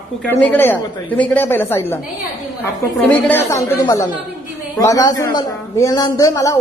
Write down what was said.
तुम्ही इकडे या, तुम्ही इकडे या पहिला साईडला. आपको तुम्ही इकडे या, सांगतो तुम्हाला मी. मगासून मला मी म्हणतोय मला.